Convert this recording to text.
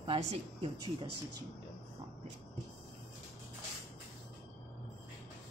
反而是有趣的事情。对，好，对。